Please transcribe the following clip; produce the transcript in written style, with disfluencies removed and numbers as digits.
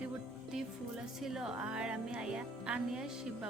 ভর্তি ফুল আছিল। আর আমি আইয়া আনিয়া শিব।